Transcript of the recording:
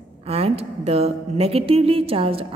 And the negatively charged